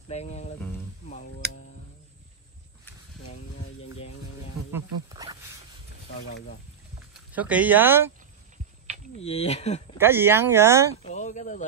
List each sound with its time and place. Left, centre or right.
0.1 s a sound: left
4.7 s speech: centre
7.3 s speech: centre
9.2 s speech: left
9.9 s speech: centre
11.1 s a sound: left